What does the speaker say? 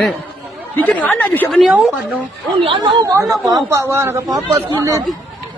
Di dyan, ana jud siya ganiya oh. Oh, ni ana oh, ana ko. Nagapapa wa, nagapapa sa kilid.